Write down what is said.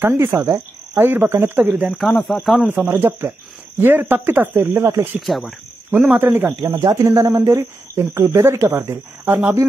ಖಂಡಿಸಾವೆ ಐರ್ ಬಕ್ಕ ನೆತ್ತ ವಿರುದ್ಧ ಕಾನೂನು ಸಮರ ಜಪ್ಪೆ ಏರು ತಪ್ಪಿತಸ್ತ ಇರಲಿ ಅಕ್ಲೆಗ್ ಶಿಕ್ಷೆ ಆವಾಡು. ಒಂದು ಮಾತ್ರ ನಿಗಂಟು ಎನ್ನ ಜಾತಿ ನಿಂದನೆ ಮಂದೇರಿ ಎಂಕ್ ಬೆದರಿಕೆ ಬಾರ್ದೇರಿ ಅರ್ನ.